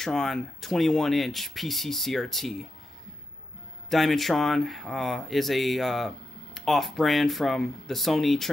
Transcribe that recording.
21-inch PC CRT. Diamondtron is a off-brand from the Sony